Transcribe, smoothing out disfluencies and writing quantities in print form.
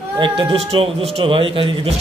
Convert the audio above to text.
একটা দুষ্ট দুষ্ট ভাই খালি।